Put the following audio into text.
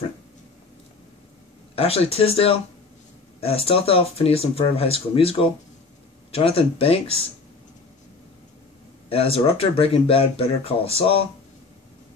Ashley Tisdale as Stealth Elf, Phineas and Ferb High School Musical. Jonathan Banks as Eruptor, Breaking Bad, Better Call Saul.